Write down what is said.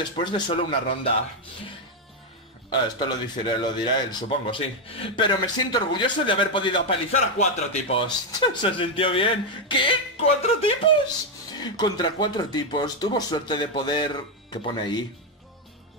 Después de solo una ronda. Ah, esto lo dirá él, supongo, sí. Pero me siento orgulloso de haber podido apalizar a cuatro tipos. Se sintió bien. ¿Qué? ¿Cuatro tipos? Contra cuatro tipos. Tuvo suerte de poder... ¿Qué pone ahí?